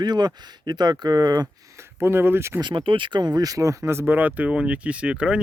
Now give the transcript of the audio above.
І так, по невеличким шматочкам вийшло назбирати он якісь і.